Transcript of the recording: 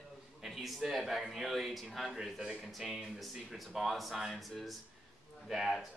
And he said back in the early 1800s that it contained the secrets of all the sciences, that